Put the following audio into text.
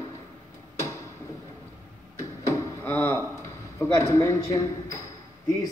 Forgot to mention, these